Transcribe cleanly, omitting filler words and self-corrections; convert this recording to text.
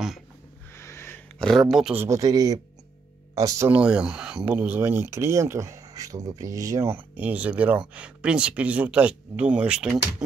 Работу с батареей остановим. Буду звонить клиенту, чтобы приезжал и забирал. В принципе, результат, думаю, что